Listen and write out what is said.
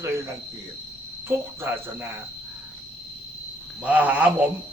เคยรังเกียจทุกศาสนา มาหาผม